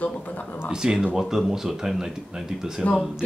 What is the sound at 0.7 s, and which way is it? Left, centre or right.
Speech, centre.